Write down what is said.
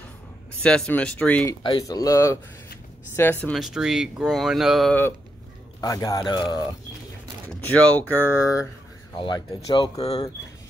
Sesame Street. I used to love Sesame Street growing up. I got the Joker. I like the Joker.